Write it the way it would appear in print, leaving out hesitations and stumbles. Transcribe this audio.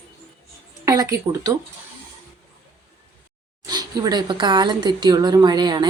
ഇളക്കി കൊടുത്തു. ഇവിടെ ഇപ്പോൾ കാലം തെറ്റിയുള്ളൊരു മഴയാണ്.